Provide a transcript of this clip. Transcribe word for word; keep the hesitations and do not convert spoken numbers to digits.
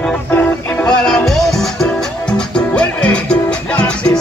Y para vos, vuelve la.